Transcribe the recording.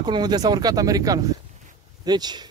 Acolo unde s-a urcat americanul. Deci,